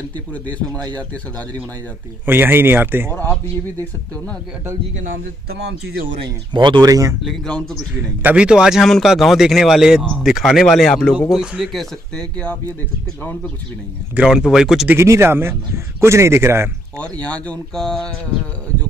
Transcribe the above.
जयंती पूरे देश में मनाई जाती है, श्रद्धांजलि मनाई जाती है, और यहीं नहीं आते। और आप ये भी देख सकते हो ना कि अटल जी के नाम से तमाम चीजें हो रही हैं, बहुत हो रही हैं, लेकिन ग्राउंड पे कुछ भी नहीं है। तभी तो आज हम उनका गांव देखने वाले, दिखाने वाले हैं आप लोगों को। इसलिए कह सकते हैं कि आप ये देख सकते हैं ग्राउंड पे कुछ भी नहीं है। ग्राउंड पे वही कुछ दिख ही नहीं रहा हमें, कुछ नहीं दिख रहा है। और यहाँ जो उनका जो